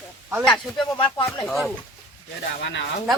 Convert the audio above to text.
400 રૂપિયામાં મારે કામ નહીં કરવું. આવવાના.